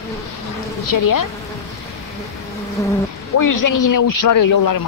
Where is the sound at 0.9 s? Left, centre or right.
Left.